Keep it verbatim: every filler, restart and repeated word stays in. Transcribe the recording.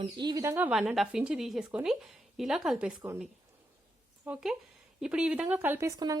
ఈ విధంగా one and half inch తీసేసుకొని ఇలా కలిపేసుకోండి. ఓకే, ఇప్పుడు ఈ విధంగా కలిపేసుకున్నాం.